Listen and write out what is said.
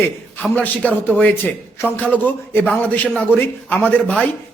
হামলার শিকার হতে হয়েছে। সংখ্যালঘু এ বাংলাদেশের নাগরিক, আমাদের ভাই।